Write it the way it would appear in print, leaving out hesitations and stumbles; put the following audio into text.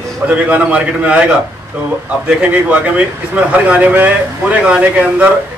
और जब ये गाना मार्केट में आएगा तो आप देखेंगे कि वाकई में इसमें हर गाने में, पूरे गाने के अंदर।